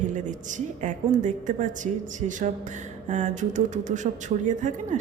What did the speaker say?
ঢেলে দিচ্ছি। এখন দেখতে পাচ্ছি সেসব জুতো টুতো সব ছড়িয়ে থাকে না,